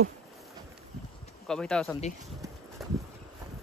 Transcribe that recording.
Ko bai tau समती।